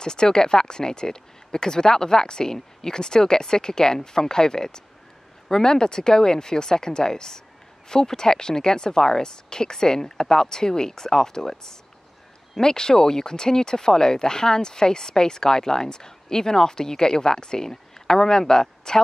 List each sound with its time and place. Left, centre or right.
0.0 s speech: left